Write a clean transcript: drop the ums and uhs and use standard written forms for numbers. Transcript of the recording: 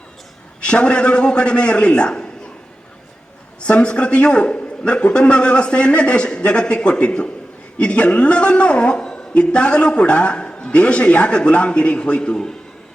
ಶೌರ್ಯದೊಳಗೂ ಕಡಿಮೆ ಇರಲಿಲ್ಲ. ಸಂಸ್ಕೃತಿಯು ಅಂದ್ರೆ ಕುಟುಂಬ ವ್ಯವಸ್ಥೆಯನ್ನೇ ದೇಶ ಜಗತ್ತಿಗೆ ಕೊಟ್ಟಿದ್ದು. ಇದೆಲ್ಲವನ್ನೂ ಇದ್ದಾಗಲೂ ಕೂಡ ದೇಶ ಯಾಕೆ ಗುಲಾಮ್ಗಿರಿಗೆ ಹೋಯಿತು?